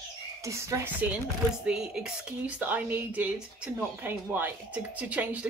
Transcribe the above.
Distressing was the excuse that I needed to not paint white, to change the